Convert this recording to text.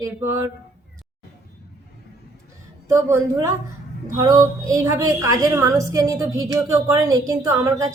এরপর তো বন্ধুরা ধরো এইভাবে কাজের মানুষকে নিয়ে তো ভিডিও কেউ করেনি, কিন্তু আমার কাছে।